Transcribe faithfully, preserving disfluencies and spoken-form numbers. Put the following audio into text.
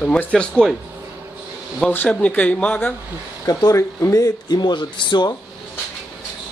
В мастерской волшебника и мага, который умеет и может все.